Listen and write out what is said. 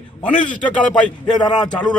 ଅନିର୍ଦ୍ଦିଷ୍ଟ କାଳ ପାଇଁ ଏ ଧାରଣା ଚାଲୁ।